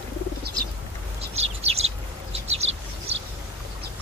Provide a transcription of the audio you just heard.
(no speech)